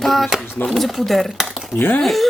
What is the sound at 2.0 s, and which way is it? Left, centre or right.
Speech, centre.